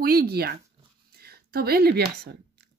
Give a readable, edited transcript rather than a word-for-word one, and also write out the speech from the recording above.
ويجي يعني. طب إيه اللي بيحصل؟